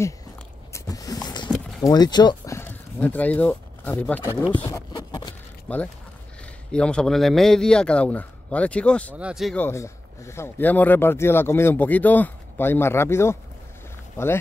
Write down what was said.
Como he dicho, me he traído a Apipasta Plus, ¿vale? Y vamos a ponerle media a cada una, ¿vale, chicos? Hola, chicos. Venga, empezamos. Ya hemos repartido la comida un poquito para ir más rápido, ¿vale?